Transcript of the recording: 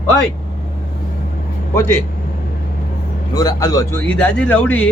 ఓయ్ పోతే నువ్వు అదిగో ఇది అది రౌడీ.